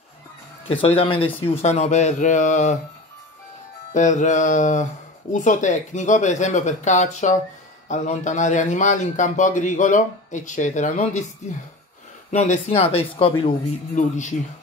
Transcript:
che solitamente si usano per uso tecnico, per esempio per caccia, allontanare animali in campo agricolo, eccetera, non destinata ai scopi ludici.